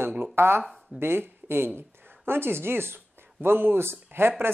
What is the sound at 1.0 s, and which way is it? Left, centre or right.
Speech, right.